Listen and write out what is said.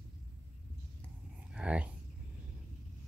Đây.